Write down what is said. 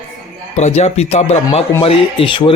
Prajapita Brahma Kumari Ishwari.